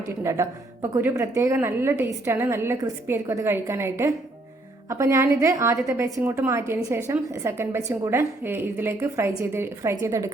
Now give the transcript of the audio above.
മാറ്റിയിട്ടുണ്ട് കേട്ടോ. അപ്പോൾ കുരു പ്രത്യേകം നല്ല ടേസ്റ്റാണ്, നല്ല ക്രിസ്പി ആയിരിക്കും അത് കഴിക്കാനായിട്ട്. അപ്പോൾ ഞാനിത് ആദ്യത്തെ ബാച്ച് ഇങ്ങോട്ട് മാറ്റിയതിന് ശേഷം സെക്കൻഡ് ബാച്ചും കൂടെ ഇതിലേക്ക് ഫ്രൈ ചെയ്തെടുക്കാം.